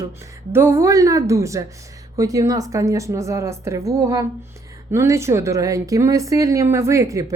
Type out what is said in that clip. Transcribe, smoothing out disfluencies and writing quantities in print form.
Довольна дуже. Хоч і в нас, звісно, зараз тривога. Ну нічого, дорогенькі, ми сильні, ми викріпимо.